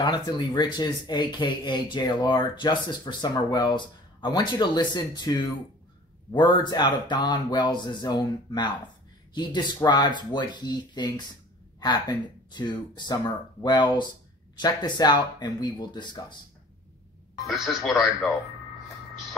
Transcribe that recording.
Jonathan Lee Riches, aka JLR, Justice for Summer Wells. I want you to listen to words out of Don Wells' own mouth. He describes what he thinks happened to Summer Wells. Check this out and we will discuss. This is what I know.